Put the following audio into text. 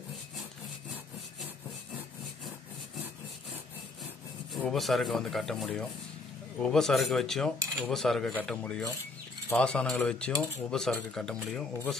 உபசரக்கு வந்து கட்ட முடியும். உபசரக்கு வச்சும் உபசரக்கு கட்ட முடியும். பாசானங்களை வச்சும் உபசரக்கு கட்ட முடியும்.